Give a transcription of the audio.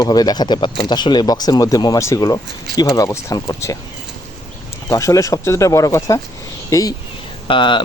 ভাবে দেখাতে পারতাম আসলে বক্সের মধ্যে মৌমাছিগুলো কীভাবে অবস্থান করছে। তো আসলে সবচেয়ে যেটা বড় কথা, এই